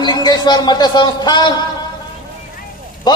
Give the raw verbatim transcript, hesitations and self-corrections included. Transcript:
Lingeshwar Math Sansthan.